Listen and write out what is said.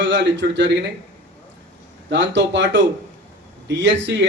ఉద్యోగాలు ఇచ్చుడు జరిగినాయి. దాంతోపాటు డిఎస్సి.